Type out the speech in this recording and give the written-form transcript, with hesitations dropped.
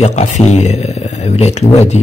يقع في ولاية الوادي.